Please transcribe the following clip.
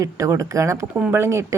ഇട്ട് കൊടുക്കുകയാണ്. അപ്പോൾ കുമ്പളങ്ങ ഇട്ട്